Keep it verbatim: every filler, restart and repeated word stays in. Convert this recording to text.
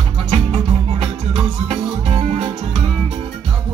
Kati nno n'omuleetera ozimuwe n'omuleetera.